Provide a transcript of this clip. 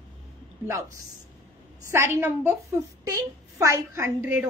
Blouse. Saree number 15, 500.